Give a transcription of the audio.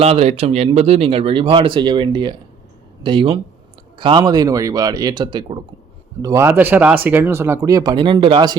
பொருளாதார ஏற்றம் என்பது நீங்கள் வழிபாடு செய்ய வேண்டிய தெய்வம் காமதேனு வழிபாடு ஏற்றத்தை கொடுக்கும். துவாதச ராசிகள்னு சொல்லக்கூடிய 12 ராசி.